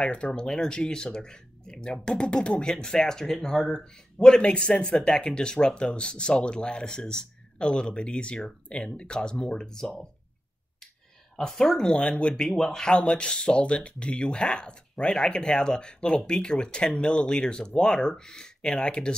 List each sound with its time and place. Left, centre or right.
0.0 s speech: left
0.3 s speech: centre
11.3 s speech: centre
12.0 s speech: left